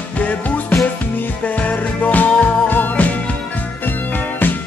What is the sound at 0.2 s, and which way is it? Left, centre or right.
Music, left.